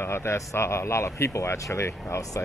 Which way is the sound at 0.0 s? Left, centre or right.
Left.